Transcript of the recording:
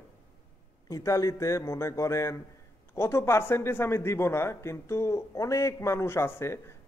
ইতালিতে মনে করেন কত পার্সেন্টেজ আমি দিব না, কিন্তু অনেক মানুষ আছে।